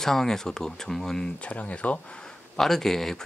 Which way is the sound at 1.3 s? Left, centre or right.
Left.